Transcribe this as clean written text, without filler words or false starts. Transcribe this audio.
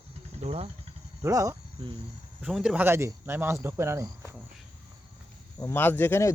দৌড়া। ধরাও। সমুদ্রের ভাগাই দে, নাই মাছ ঢুকবে না নে। মাছ যেখানে।